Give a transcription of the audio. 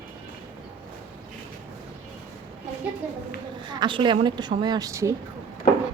আসলে এমন একটা সময় আসছি।